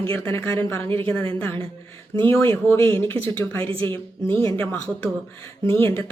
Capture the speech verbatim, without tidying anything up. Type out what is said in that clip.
സങ്കീർത്തനക്കാരൻ പറഞ്ഞിരിക്കുന്നത് എന്താണ്? നീയോ യഹോവേ എനിക്ക് ചുറ്റും പരിചയം, നീ എന്റെ മഹത്വവും നീ എന്റെ.